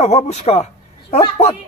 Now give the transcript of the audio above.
Eu vou buscar. Ela pode.